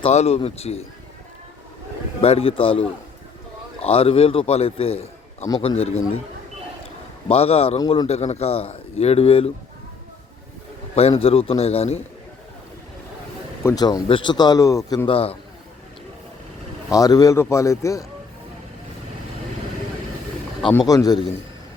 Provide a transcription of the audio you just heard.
తాలు మిర్చి బ్యాడ్గి తాలు 6,000 రూపాయలు అయితే అమ్మకం జరిగింది. బాగా రంగులుంటే కనుక 7,000 పైన జరుగుతున్నాయి. కానీ కొంచెం బెస్ట్ తాలు కింద 6,000 రూపాయలు అయితే అమ్మకం జరిగింది.